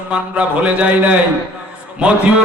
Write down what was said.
মুসলমানরা ভুলে যায় নাই। মতিউর।